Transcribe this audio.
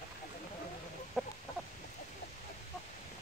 (no speech)